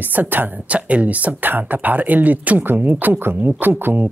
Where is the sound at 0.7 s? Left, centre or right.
Right.